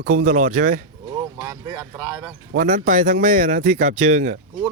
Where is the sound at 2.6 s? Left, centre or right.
Right.